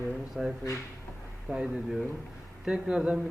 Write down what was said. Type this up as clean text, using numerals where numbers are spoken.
Sayfayı kaydediyorum. Tekrardan bir